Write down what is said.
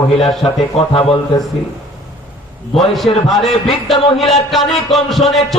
মহিলার সাথে কথা বলতেছি। বয়সের ভারে বৃদ্ধা মহিলা কানে কম শোনে।